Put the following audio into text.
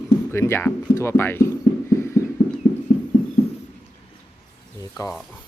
พื้นหยาบทั่วไป นี่ก็